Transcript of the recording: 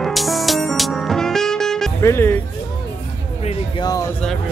Really pretty girls everywhere.